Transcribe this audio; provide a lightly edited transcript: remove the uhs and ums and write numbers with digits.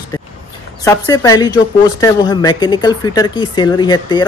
सबसे पहली जो पोस्ट है वो है मैकेनिकल फिटर की, सैलरी है 13।